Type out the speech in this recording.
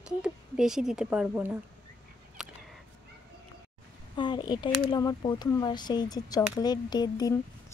কিন্তু বেশি দিতে পারবো না। আর এটাই হলো আমার প্রথমবার সেই যে চকলেট ডের দিন।